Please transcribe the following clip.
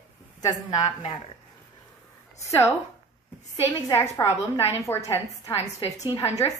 Does not matter. So, same exact problem, 9 and 4 tenths times 15 hundredths.